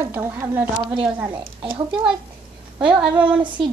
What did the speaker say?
Don't have no doll videos on it. I hope you like. Will you ever want to see?